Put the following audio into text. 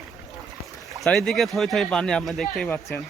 চারিদিকে থই থই পানি, আপনি দেখতেই পাচ্ছেন।